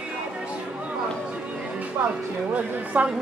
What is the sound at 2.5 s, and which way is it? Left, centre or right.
Speech, right.